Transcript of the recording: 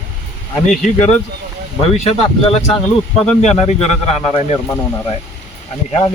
आणि ही गरज भविष्यात आपल्याला चांगलं उत्पादन देणारी गरज राहणार आहे, निर्माण होणार आहे. आणि ह्या